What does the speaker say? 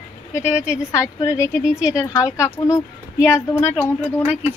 কেটে বেটে যে সাইড করে রেখে দিয়েছি। এটার হালকা কোনো পেঁয়াজ দেবো না, টমেটো দেবো না, কিছু।